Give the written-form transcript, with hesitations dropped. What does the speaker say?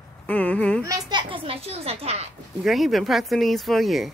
Mm-hmm. Messed up because my shoes untied. Girl, he been practicing these for a year.